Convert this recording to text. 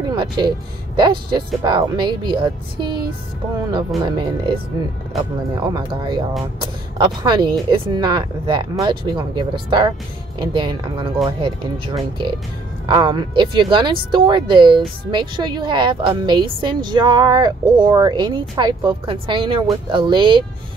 Much it. That's just about maybe a teaspoon of lemon. It's of lemon. Oh my god, y'all. Of honey. It's not that much. We're gonna give it a stir, and then I'm gonna go ahead and drink it. If you're gonna store this, make sure you have a mason jar or any type of container with a lid.